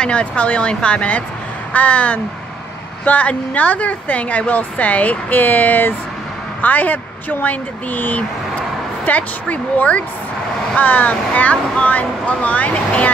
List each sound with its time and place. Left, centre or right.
0.0 s a woman's voice: left